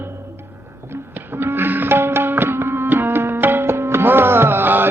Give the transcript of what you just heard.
(no speech)